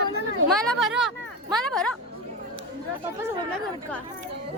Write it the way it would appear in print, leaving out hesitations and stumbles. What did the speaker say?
मला भरो, मला भरो. पप्पा सोबत नाही भरत का?